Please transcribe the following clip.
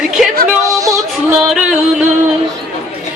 Tüketme umutlarını.